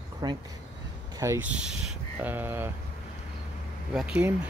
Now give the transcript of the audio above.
Crankcase vacuum.